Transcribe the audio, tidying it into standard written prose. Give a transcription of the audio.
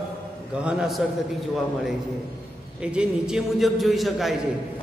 ગહન અસર થતી જોવા મળે છે, એ જે નીચે મુજબ જોઈ શકાય છે.